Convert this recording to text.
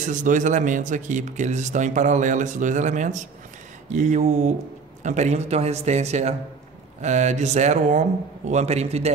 Esses dois elementos aqui, porque eles estão em paralelo, esses dois elementos, e o amperímetro tem uma resistência de 0 ohm, o amperímetro